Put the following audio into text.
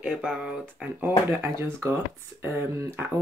About an order I just got. I